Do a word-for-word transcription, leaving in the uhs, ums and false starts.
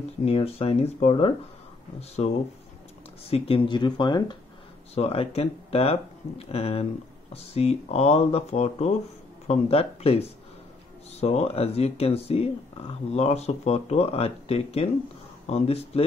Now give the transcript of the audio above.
Near Chinese border, so Sikkim zero point. So I can tap and see all the photo from that place. So as you can see, lots of photo are taken on this place.